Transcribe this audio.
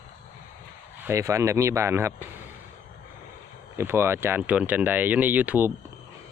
ไปฝันอยากมีบ้านครับ ไปพ้ออาจารย์จนจันไดอยู่ใน YouTube